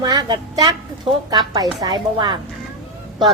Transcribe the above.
มาก็จักโทรกลับไปสายบ่ว่าง